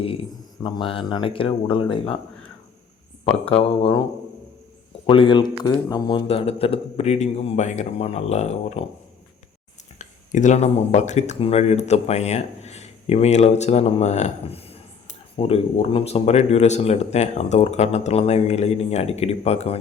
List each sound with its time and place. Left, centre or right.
0.6 s speech: centre
5.0 s speech: left
10.0 s speech: left